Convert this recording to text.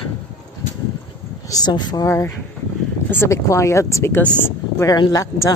So far, it's a bit quiet because we're in lockdown.